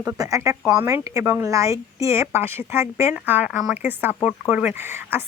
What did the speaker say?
অন্তত একটা কমেন্ট এবং লাইক দিয়ে পাশে থাকবেন আর আমাকে সাপোর্ট করবেন।